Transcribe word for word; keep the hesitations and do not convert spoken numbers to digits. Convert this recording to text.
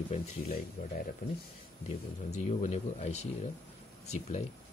Point थ्रीलाई घटाएर पनि दिएको हुन्छ। भने यो भनेको आइसी र चिपलाई।